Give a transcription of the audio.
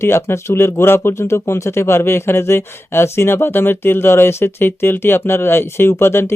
আপনার চুলের গোড়া পর্যন্ত পৌঁছাতে পারবে। এখানে যে চীনা বাদামের তেল দেওয়া রয়েছে সেই তেলটি আপনার সেই উপাদানটি।